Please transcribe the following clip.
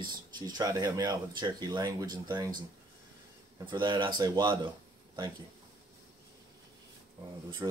She's tried to help me out with the Cherokee language and things, and for that I say Wado. Thank you. It was really